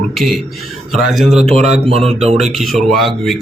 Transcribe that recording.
Ghodke, Rajendra Thorat, Manoj Dawade, Kishore Wagh.